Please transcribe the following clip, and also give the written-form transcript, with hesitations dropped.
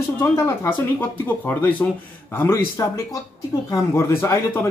जनतालाई थाहा छ नि कतिको खट्दैछौँ, हाम्रो स्टाफले कतिको काम गर्दैछ। अहिले तपाईँ।